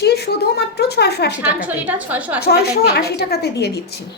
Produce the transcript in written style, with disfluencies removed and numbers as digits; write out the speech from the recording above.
শুধুমাত্র 680 টাকা। ঝানছড়িটা 680 680 টাকাতে দিয়ে দিচ্ছি।